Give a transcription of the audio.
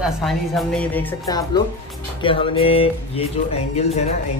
आसानी से हमने ये देख सकते हैं आप लोग कि हमने ये जो एंगल्स है ना,